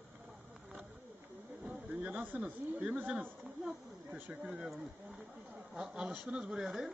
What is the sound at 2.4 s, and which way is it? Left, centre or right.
Speech, right.